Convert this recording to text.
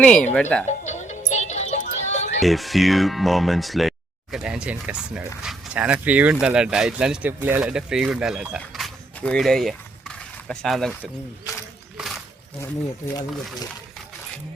పెడతా. A few moments later. ఇక్కడ dance చేయడానికి వస్తున్నాడు. చాలా ఫ్రీగా ఉండాలంట. ఇట్లాంటి స్టెప్లు వేయాలంటే ఫ్రీగా ఉండాలంట. వీడయ్యే ప్రశాంతంగా ఉంటుంది. ఎట్లా చేయాలో చెప్పు.